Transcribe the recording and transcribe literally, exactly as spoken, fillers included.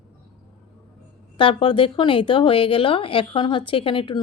তারপর দেখুন এই তো হয়ে গেল। এখন হচ্ছে এখানে একটু।